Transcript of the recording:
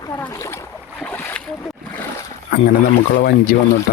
അങ്ങനെ നമുക്കുള്ള വഞ്ചി വന്നിട്ട്.